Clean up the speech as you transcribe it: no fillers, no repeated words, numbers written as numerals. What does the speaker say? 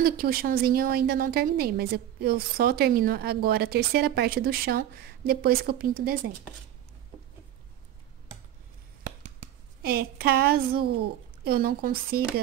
Que o chãozinho eu ainda não terminei, mas eu só termino agora a terceira parte do chão depois que eu pinto o desenho. Caso eu não consiga